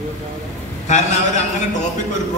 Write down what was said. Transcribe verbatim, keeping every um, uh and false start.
കാരണം അവർ അങ്ങനെ ടോപ്പിക് ഒരു.